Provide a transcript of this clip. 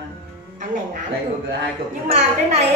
Ăn này ngán. Đây, hai chục. Nhưng mà cái này.